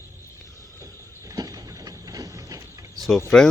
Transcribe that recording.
So friends.